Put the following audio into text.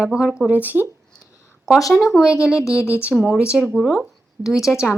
ব্যবহার করেছি। কষানো হয়ে গেলে দিয়ে দিচ্ছি মরিচের গুঁড়ো 2 চা চামচ।